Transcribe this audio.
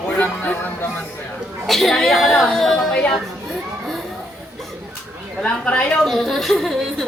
Walang nararamdaman ko yan. Pinaiyak ka na, napapaiyak. Walang karayom.